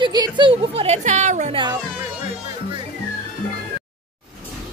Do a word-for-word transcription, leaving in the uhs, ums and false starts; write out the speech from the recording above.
You get two before that time run out.